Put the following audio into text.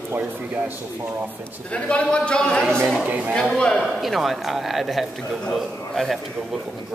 Player for you guys so far offensively? Anybody want John Game in and game out. You know, I'd have to go look. I'd have to go look on the